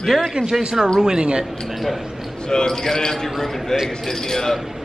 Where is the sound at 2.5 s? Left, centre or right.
Centre.